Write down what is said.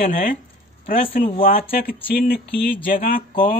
है, प्रश्नवाचक चिन्ह की जगह कौन।